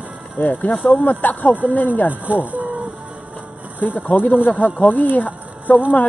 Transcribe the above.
예, 그냥 서브만 딱 하고 끝내는 게 아니고, 그러니까 거기 동작, 거기 서브만 할.